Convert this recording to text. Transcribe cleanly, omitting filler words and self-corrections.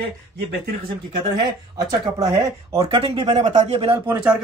ये बेहतरीन किस्म की कदर है, अच्छा कपड़ा है और कटिंग भी मैंने बता दिया बिलाल 3.75।